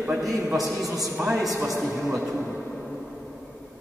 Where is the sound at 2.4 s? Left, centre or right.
Centre.